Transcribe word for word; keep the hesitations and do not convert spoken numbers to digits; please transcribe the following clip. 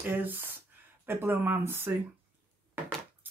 is bibliomancy.